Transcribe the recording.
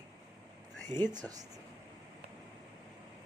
तर हेच असतं.